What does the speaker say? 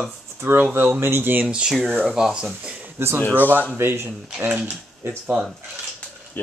Thrillville minigames shooter of awesome. This one's Yes. Robot Invasion, and it's fun.